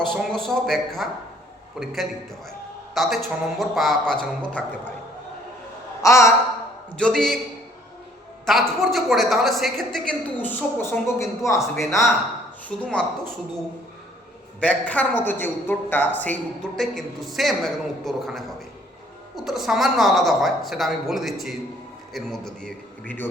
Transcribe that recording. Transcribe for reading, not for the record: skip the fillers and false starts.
প্রসঙ্গ সহ ব্যাখ্যা পরীক্ষায় লিখতে হয়, তাতে 6 নম্বর বা 5 নম্বর থাকতে পারে। আর যদি তাৎপর্য পড়ে তাহলে সেক্ষেত্রে কিন্তু উৎস প্রসঙ্গ কিন্তু আসবে না, শুধুমাত্র শুধু ব্যাখ্যার মতো যে উত্তরটা সেই উত্তরটাই কিন্তু সেম একদম উত্তর ওখানে হবে। উত্তর সামান্য আলাদা হয়, সেটা আমি বলে দিচ্ছি এর মধ্যে দিয়ে ভিডিও।